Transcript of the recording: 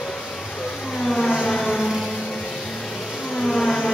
(no speech)